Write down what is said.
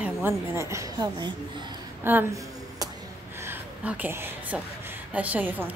I have 1 minute. Oh man. Okay, so I'll show you phone.